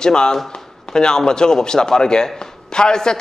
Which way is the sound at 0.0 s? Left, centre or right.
Left.